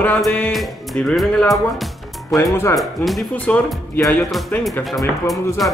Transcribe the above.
Hora de diluirlo en el agua, pueden usar un difusor y hay otras técnicas. También podemos usar